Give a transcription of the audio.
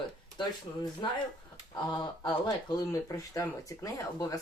Точно не знаю, але коли ми прочитаємо ці книги, обов'язково.